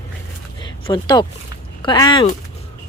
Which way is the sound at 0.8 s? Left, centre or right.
Centre.